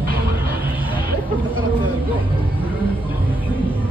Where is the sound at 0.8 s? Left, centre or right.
Centre.